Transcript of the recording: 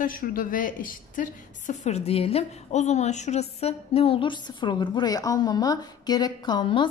Şurada V eşittir 0 diyelim. O zaman şurası ne olur? 0 olur. Burayı almama gerek kalmaz.